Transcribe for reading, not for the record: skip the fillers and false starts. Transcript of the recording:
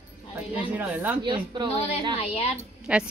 Hay que ir adelante. Dios No desmayar. Así.